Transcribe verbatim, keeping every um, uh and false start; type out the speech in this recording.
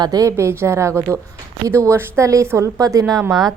ಅದೇ ಬೇಜಾರಾಗೋದು. ಇದು ವರ್ಷದಲ್ಲಿ ಸ್ವಲ್ಪ ದಿನ ಮಾತ್ರ.